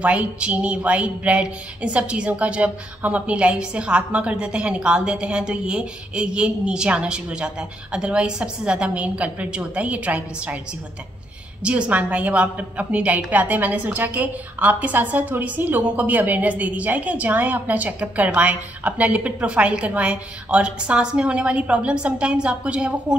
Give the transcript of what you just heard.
White चीनी, white bread, इन सब चीज़ों का जब हम अपनी लाइफ से ख़ात्मा कर देते हैं, निकाल देते हैं, तो ये नीचे आना शुरू हो जाता है। अदरवाइज़ सबसे ज़्यादा मेन कल्प्रिट जो होता है ये ट्राइग्लिसराइड्स ही होते हैं। जी उस्मान भाई, अब आप अपनी डाइट पे आते हैं। मैंने सोचा कि आपके साथ साथ थोड़ी सी लोगों को भी अवेयरनेस दे दी जाए कि जाएं, अपना चेकअप करवाएं, अपना लिपिड प्रोफाइल करवाएं। और सांस में होने वाली प्रॉब्लम समटाइम्स आपको जो है वो खून